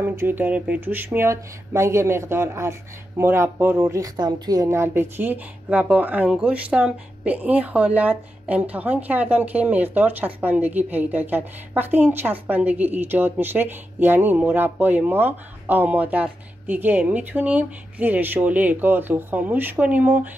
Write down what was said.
همینجور داره به جوش میاد. من یه مقدار از مربا رو ریختم توی نلبکی و با انگشتم به این حالت امتحان کردم که مقدار چسبندگی پیدا کرد. وقتی این چسبندگی ایجاد می‌شه یعنی مربای ما آماده است. دیگه می‌تونیم زیر شعله گاز رو خاموش کنیم و.